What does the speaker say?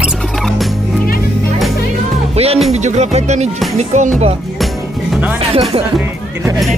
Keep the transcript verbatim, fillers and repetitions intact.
Kuya, ning videographer ta ni, ni Kong ba?